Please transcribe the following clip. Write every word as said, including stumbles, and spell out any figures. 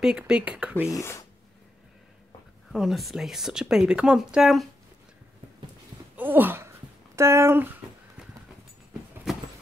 Big, big creep. Honestly, such a baby. Come on, down. Oh, down.